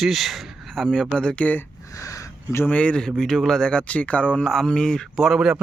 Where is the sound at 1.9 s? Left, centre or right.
Left.